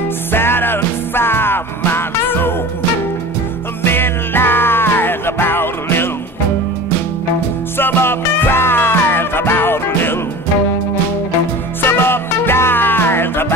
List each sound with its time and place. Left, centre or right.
0.3 s music: left
3.8 s music: left
7.7 s music: left
11.8 s music: left